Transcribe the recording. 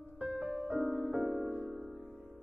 (no speech)